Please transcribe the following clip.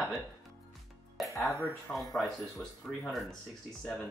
Have it. The average home prices was 367.